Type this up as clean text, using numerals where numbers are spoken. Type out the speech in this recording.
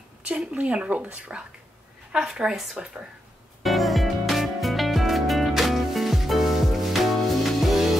Gently unroll this rug after I Swiffer.